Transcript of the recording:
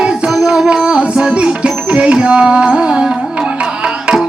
ಸಹವಾಸದಿ ಕೆಟ್ಟೆಯ.